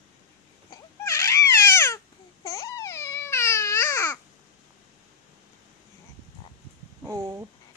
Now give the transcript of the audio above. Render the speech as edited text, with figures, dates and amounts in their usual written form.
Oh.